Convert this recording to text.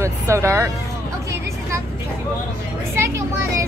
It's so dark. Okay, this is not the second one. The second one is.